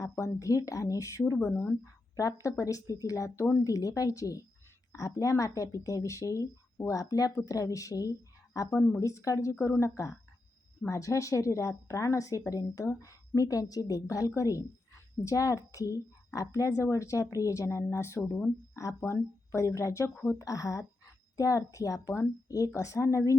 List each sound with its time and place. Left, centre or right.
0.0 s a woman's voice: left
18.3 s speech: centre
18.8 s a woman's voice: left